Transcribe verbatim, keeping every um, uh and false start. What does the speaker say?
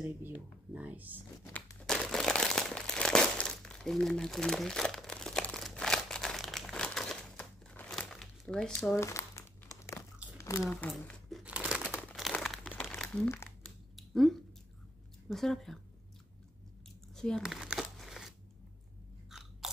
Review. Nice. Tingnan natin guys. Ito guys, salt. Nakakain. Hmm? Hmm? Masarap siya. So yummy.